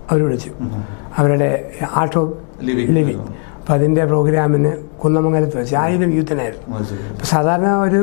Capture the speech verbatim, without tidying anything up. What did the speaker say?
അവർ വിളിച്ചു, അവരുടെ art of living. Living. അപ്പം അതിന്റെ പ്രോഗ്രാമിന് കുന്നമംഗലത്ത് വെച്ച് ആയിരം യൂത്തിനായിരുന്നു. അത് ശരി. അപ്പം സാധാരണ ഒരു